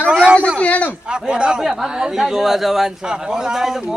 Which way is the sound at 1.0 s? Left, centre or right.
Centre.